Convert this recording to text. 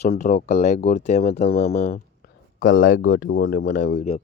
ఒక లైక్ కొడితే ఏమవుతుంది మామ, ఒక లైక్ కొట్టి పోండి మన వీడియో.